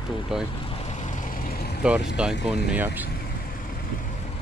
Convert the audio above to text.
Toi torstain kunniaksi.